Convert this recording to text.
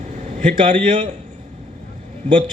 हे कार्य.